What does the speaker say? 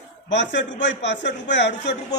62 रुपये, 65 रुपये, 68 रुपये.